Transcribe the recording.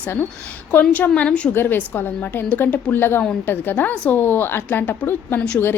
కొంచెం మనం షుగర్ వేసుకోవాలన్నమాట, ఎందుకంటే పుల్లగా ఉంటుంది కదా. సో అట్లాంటప్పుడు మనం షుగర్.